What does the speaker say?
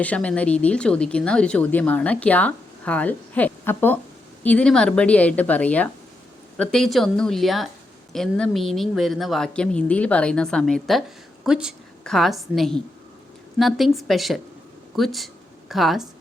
എന്ന രീതിയിൽ ചോദിക്കുന്ന ഒരു ചോദ്യമാണ് ക്യാ ഹാൽ ഹെ. അപ്പോൾ ഇതിന് മറുപടിയായിട്ട് പറയുക, പ്രത്യേകിച്ച് ഒന്നുമില്ല എന്ന് മീനിങ് വരുന്ന വാക്യം ഹിന്ദിയിൽ പറയുന്ന സമയത്ത് കുച്ച് ഖാസ് നഹി, നത്തിങ് സ്പെഷ്യൽ, കുച്ച് ഖാസ്.